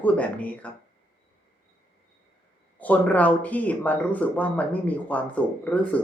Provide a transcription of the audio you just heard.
พูดแบบนี้ครับ คนเราที่มันรู้สึกว่ามันไม่มีความสุขรู้สึก